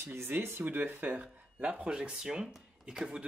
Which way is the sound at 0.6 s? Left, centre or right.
Right.